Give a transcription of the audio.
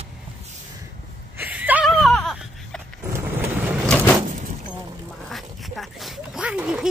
Stop! Oh my God. Why are you here?